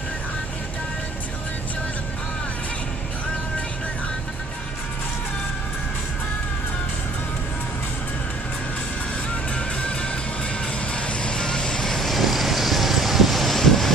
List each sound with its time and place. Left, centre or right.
9.6 s music: left
10.9 s vehicle: left; by 12.2 s centre
12.2 s vehicle: centre